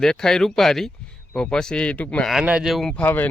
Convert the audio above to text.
દેખાય રૂપારી, તો પછી ટૂંકમાં આના જેવું ફાવે.